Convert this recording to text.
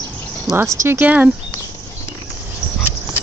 Lost you again.